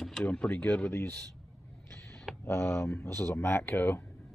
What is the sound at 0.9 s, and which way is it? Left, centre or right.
Speech, left.